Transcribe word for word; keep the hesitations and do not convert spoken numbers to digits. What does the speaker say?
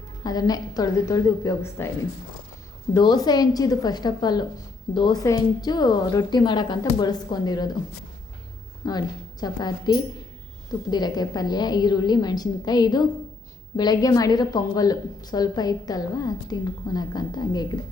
ಅದನ್ನೇ ತೊಳೆದು ತೊಳೆದು ಉಪಯೋಗಿಸ್ತಾ ಇದ್ದೀನಿ. Dosa ಹೆಂಚಿದು first of all dosa ಹೆಂಚು ರೊಟ್ಟಿ ಮಾಡೋಕ್ಕಂತ ಬಳಸ್ಕೊಂಡಿರೋದು ನೋಡಿ. ಚಪಾತಿ, ತುಪ್ಪದ ಹೀರೆಕಾಯಿ ಪಲ್ಯ, ಈರುಳ್ಳಿ, ಮೆಣಸಿನ್ಕಾಯಿ. ಇದು ಬೆಳಗ್ಗೆ ಮಾಡಿರೋ ಪೊಂಗಲ್ಲು ಸ್ವಲ್ಪ ಇತ್ತಲ್ವ, ತಿನ್ಕೊಳಕ್ಕಂತ ಹಂಗೆ ಇಕ್ದೆ.